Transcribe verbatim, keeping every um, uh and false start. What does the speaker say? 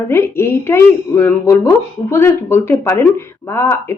এইটাই বলবো, উপদেশ বলতে পারেন বা।